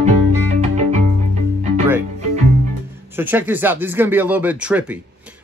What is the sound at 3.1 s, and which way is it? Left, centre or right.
Speech, centre.